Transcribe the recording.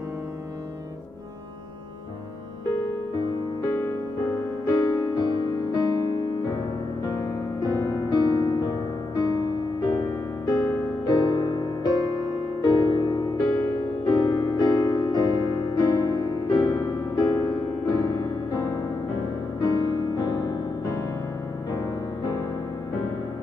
(no speech)